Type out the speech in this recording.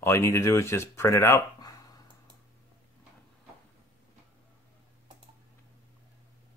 All you need to do is just print it out.